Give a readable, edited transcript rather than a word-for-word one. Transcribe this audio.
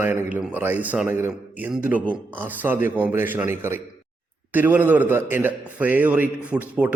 ആണെങ്കിലും റൈസ് ആണെങ്കിലും എന്തിനൊപ്പം അസാധ്യ കോമ്പിനേഷനാണ് ഈ കറി. തിരുവനന്തപുരത്ത് എന്റെ ഫേവറേറ്റ് ഫുഡ് spot.